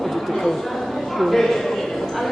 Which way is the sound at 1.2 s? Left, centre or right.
Centre.